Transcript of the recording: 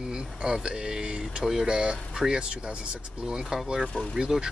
Of a Toyota Prius 2006 blue in color for Relotriv.